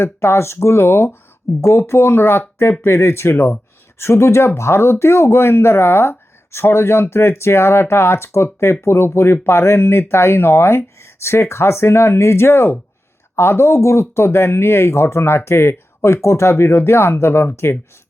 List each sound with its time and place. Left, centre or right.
0.0 s speech: left
1.5 s speech: left
1.9 s speech: left
3.3 s speech: left
3.9 s speech: left